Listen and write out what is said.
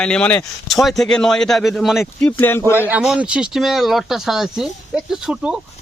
মানে 6 থেকে 9, এটা মানে কি প্ল্যান করে? এমন সিস্টেমে লটটা সাজাচ্ছি, একটু ছোট।